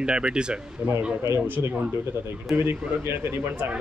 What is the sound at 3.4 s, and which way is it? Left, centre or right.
Speech, right.